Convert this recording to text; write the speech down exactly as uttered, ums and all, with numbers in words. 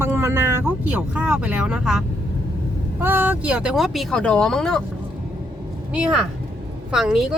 บางมานาเขาเกี่ยวข้าวไปแล้วนะคะ เออเกี่ยวแต่หัวปีเขาดอมั้งเนาะ นี่ค่ะ ฝั่งนี้ก็